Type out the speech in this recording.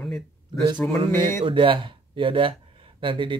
Menit. Udah 10 menit. Udah, ya udah nanti di.